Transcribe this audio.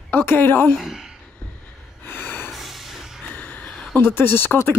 Oké dan. Ondertussen squat ik.